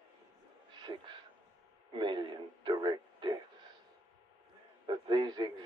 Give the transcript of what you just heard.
6 million direct deaths. That these